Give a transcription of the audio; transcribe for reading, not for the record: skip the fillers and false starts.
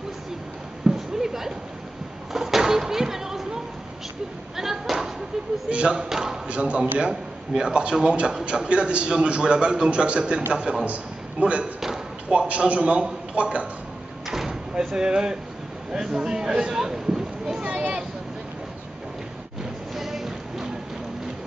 Possible pour jouer les balles. C'est ce que j'ai fait, malheureusement, à la fin, je me fais pousser. J'entends bien, mais à partir du moment où tu as pris la décision de jouer la balle, donc tu as accepté l'interférence. Nolette, 3, changement, 3-4. Allez, allez. Allez.